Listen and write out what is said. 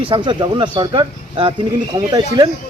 সাংসদ জগন্নাথ সরকার তিনি কিন্তু ক্ষমতায় ছিলেন।